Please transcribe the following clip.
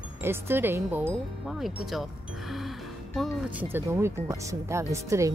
웨스트 레인보우. 와, 이쁘죠? 와, 진짜 너무 이쁜 것 같습니다. 웨스트.